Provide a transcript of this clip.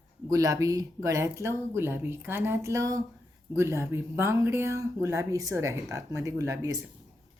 गुलाबी गळ्यातलं, गुलाबी कानातलं, गुलाबी बांगड्या, गुलाबी सर आहेत आतमध्ये, गुलाबी असं.